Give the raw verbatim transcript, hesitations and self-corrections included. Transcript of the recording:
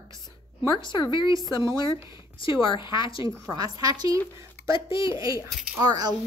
Marks are very similar to our hatch and cross hatching, but they are a